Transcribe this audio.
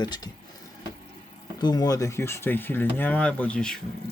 Tu młodych już w tej chwili nie ma, bo gdzieś.